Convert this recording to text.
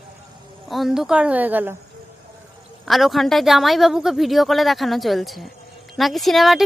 অন্ধকার হয়ে গেল। আর ওখানটায় জামাইবাবুকে ভিডিও কলে দেখানো চলছে, নাকি সিনেমাটিক।